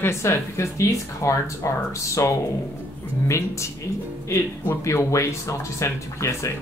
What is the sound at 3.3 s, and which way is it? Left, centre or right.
Speech, left.